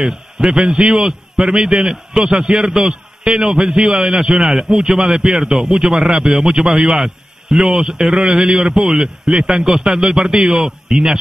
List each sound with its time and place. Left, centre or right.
0.0 s a man's voice: centre